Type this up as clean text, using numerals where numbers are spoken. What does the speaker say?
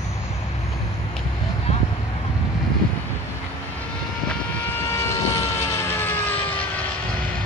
(no speech)